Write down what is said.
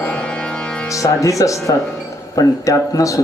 साधीच असतात, पण त्यातनं सुद्धा.